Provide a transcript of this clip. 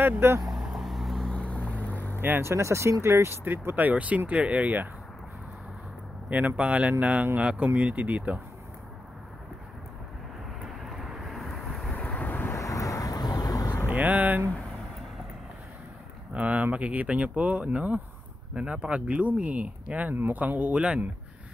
Yan, so nasa Sinclair Street po tayo or Sinclair area. Yan ang pangalan ng community dito. So, ayan. Makikita nyo po, no, na napaka-gloomy. Yan, mukhang uulan.